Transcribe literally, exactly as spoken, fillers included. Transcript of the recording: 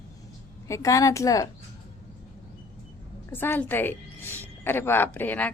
हे कानातलं कसं हलतंय. अरे बापरे ना.